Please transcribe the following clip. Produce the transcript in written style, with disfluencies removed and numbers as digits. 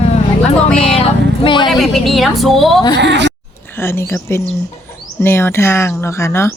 มันบ่แม่นบ่ได้ไปเป็นหนี้น้ำสู ค่ะนี่ก็เป็น แนวทางเนาะค่ะเนาะ